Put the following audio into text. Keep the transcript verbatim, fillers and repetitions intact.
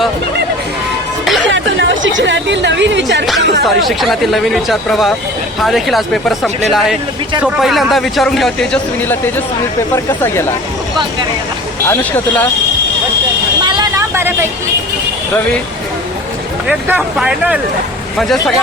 विषयाचं नाव शिक्षणातील नवीन विचार. सॉरी, शिक्षणातील नवीन विचार प्रवाह हा देखील आज पेपर संपलेला आहे. सो पहिल्यांदा विचारून घ्या तेजस्विनीला, तेजस्विनी, पेपर कसा गेला? अनुष्का, तुला? मला ना बऱ्यापैकी. रवी? एकदम फायनल. म्हणजे सगळ्या.